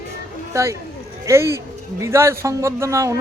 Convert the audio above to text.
তাই এই বিদায় সংবর্ধনা।